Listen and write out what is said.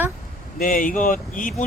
네, 이거 2분.